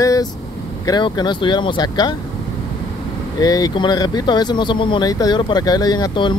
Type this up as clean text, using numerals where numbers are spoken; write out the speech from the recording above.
Creo que no estuviéramos acá. Y como les repito, a veces no somos monedita de oro para caerle bien a todo el mundo.